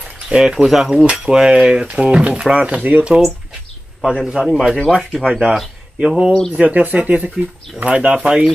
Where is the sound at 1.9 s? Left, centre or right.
Right.